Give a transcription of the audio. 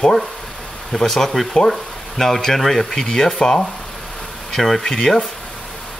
Report. If I select report, now generate a PDF file. Generate PDF.